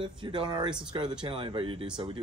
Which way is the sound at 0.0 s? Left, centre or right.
Centre.